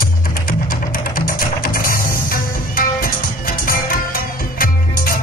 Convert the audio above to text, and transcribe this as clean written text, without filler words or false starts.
(no speech)